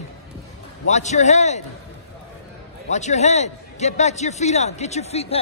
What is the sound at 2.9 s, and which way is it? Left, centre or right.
A man's voice, left.